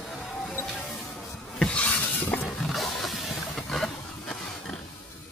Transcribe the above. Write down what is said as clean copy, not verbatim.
(no speech)